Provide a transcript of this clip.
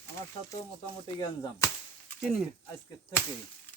আমার সাথেও মোটামুটি গ্যাঞ্জাম। কি নিয়ে? আজকের থেকেই।